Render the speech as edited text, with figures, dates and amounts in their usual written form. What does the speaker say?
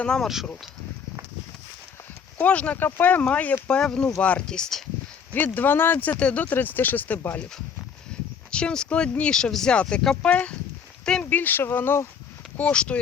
На маршрут. Кожне КП має певну вартість від 12 до 36 балів. Чим складніше взяти КП, тим більше воно коштує.